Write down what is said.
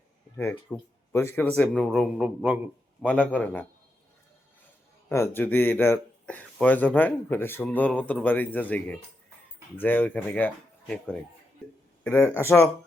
হ্যাঁ, খুব পরিষ্কার আছে, এমনি রং রং রং ময়লা করে না। হ্যাঁ, যদি এটা প্রয়োজন হয় এটা সুন্দর মতন বাড়ি যা জায়গায় যায় ওইখানে গিয়ে ইয়ে করে। এটা আসো।